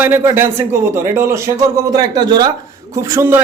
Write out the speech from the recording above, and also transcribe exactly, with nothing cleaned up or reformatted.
Dancing কবুতর, এটা হলো শেখর কবুতর একটা জোড়া, খুব সুন্দর।